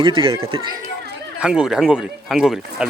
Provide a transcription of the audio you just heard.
ಮುಗೀತೀಗ ಕತೆ. ಹಂಗೆ ಹೋಗ್ರಿ, ಹಂಗೆ ಹೋಗ್ರಿ, ಹಂಗೆ ಹೋಗ್ರಿ ಅಲ್ಲಿ.